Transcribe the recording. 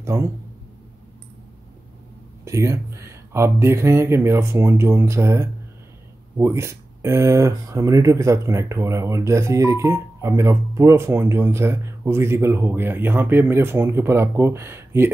हूँ, ठीक है। आप देख रहे हैं कि मेरा फ़ोन जो सा है वो इस मॉनिटर के साथ कनेक्ट हो रहा है और जैसे ये देखिए अब मेरा पूरा फ़ोन जो है वो विजिबल हो गया। यहाँ पे मेरे फ़ोन के ऊपर आपको ये।